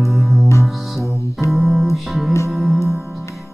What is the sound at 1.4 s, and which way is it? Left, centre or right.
Music, centre.